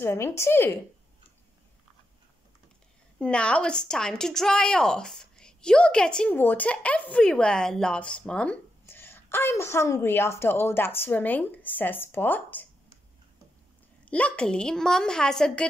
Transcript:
Swimming too. Now it's time to dry off. You're getting water everywhere, laughs Mum. I'm hungry after all that swimming, says Spot. Luckily, Mum has a good